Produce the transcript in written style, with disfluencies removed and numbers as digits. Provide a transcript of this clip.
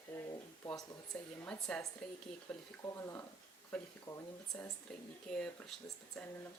Послугу. Це є медсестри, які є кваліфіковані медсестри, які пройшли спеціальне навчання.